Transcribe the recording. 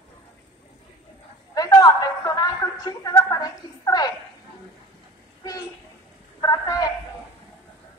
Le donne sono anche uccise da parenti stretti, figli, fratelli.